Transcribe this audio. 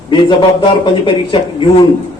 बेजबाबदारपणे परीक्षा घेऊन.